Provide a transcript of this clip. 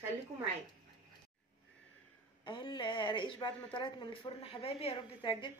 خليكم معايا. اهي القراقيش بعد ما طلعت من الفرن حبايبي، يا رب تعجبكم.